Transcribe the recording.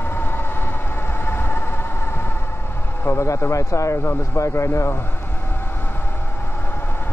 Hope I got the right tires on this bike right now.